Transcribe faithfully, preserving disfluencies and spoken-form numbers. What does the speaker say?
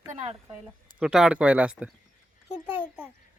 अडकवायला. कुठं अडकवायला असतं? इथं इथं.